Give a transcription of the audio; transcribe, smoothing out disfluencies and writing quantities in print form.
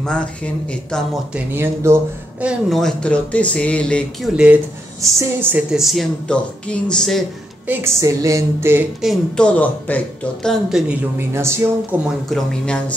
Imagen estamos teniendo en nuestro TCL QLED C715, excelente en todo aspecto, tanto en iluminación como en crominancia.